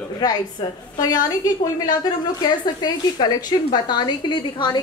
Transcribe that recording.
Right sir, तो यानी कि कुल मिलाकर हम लोग कह सकते हैं कि कलेक्शन बताने के लिए, दिखाने।